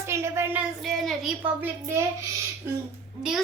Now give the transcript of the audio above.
Independence day અને Republic day દિવસ.